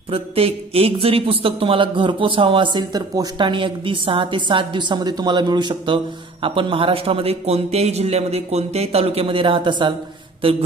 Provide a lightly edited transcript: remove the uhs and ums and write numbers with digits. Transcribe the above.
प्रत्येक एक जरी पुस्तक तुम्हाला घरपोच हवं असेल तर पोस्टाने अगदी 6 ते 7 दिवसामध्ये तुम्हाला मिळू शकतं. आपण महाराष्ट्रामध्ये कोणत्याही जिल्ह्यामध्ये, कोणत्याही तालुक्यामध्ये राहत असाल तर.